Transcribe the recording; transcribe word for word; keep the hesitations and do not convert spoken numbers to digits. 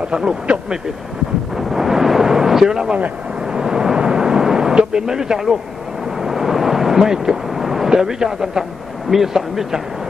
ทางโลกจบไม่เป็น เสียเวลาว่าไง จบเป็นไหมวิชาโลก ไม่จบแต่วิชาทางธรรมมีสามวิชา